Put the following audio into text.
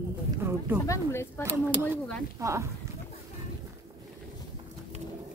Rodo. Sampean golek sepatu Momo iku kan? Heeh.